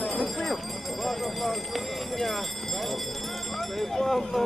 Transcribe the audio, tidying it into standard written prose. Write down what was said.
Боже благословіння. Дай Бог.